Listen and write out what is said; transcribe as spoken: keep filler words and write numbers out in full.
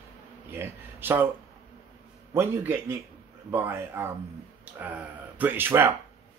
Yeah. So when you get nicked by um, uh, British Rail,